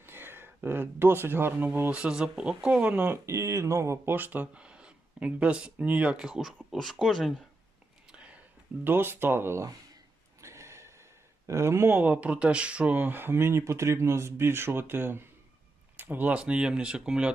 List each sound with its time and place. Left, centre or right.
0.0 s speech: right
2.0 s speech: centre
3.1 s speech: right
4.1 s speech: right; by 7.3 s centre
8.1 s a sound: centre
8.8 s speech: right
10.4 s a sound: right
11.4 s speech: right
11.9 s speech: centre